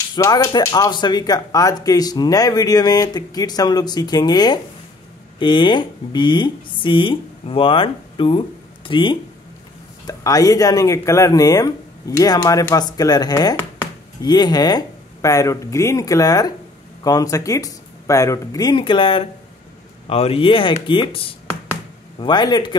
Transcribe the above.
स्वागत है आप सभी का आज के इस नए वीडियो में। तो किड्स हम लोग सीखेंगे A B C 1 2 3। तो आइए जानेंगे कलर नेम। ये हमारे पास कलर है, ये है parrot green colour. कौन सा kids? Parrot green colour. और ये है किड्स वायलेट।